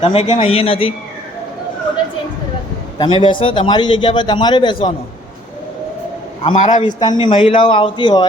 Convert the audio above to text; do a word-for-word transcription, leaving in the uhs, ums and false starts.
તમે કેમ અહીંયા નથી? તમે બેસો, તમારી જગ્યા પર તમારે બેસવાનું. અમારા વિસ્તારની મહિલાઓ આવતી હોય.